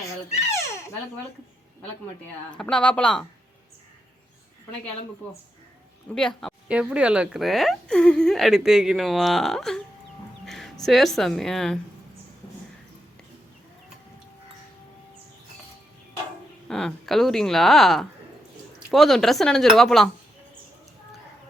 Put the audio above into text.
விளக்கு விளக்கு விளக்கு விளக்க மாட்டியா? அப்படின்னா வா போலாம். அப்பனா கிளம்பு போ. அப்படியா? எப்படி விளக்குற? அடி தேய்க்கணுமா? சரி சாமி. ஆ ஆ கழுவுறீங்களா? போதும், ட்ரெஸ் நனைஞ்சிரும், வா போகலாம்.